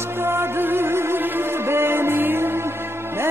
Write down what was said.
Başkadır benim.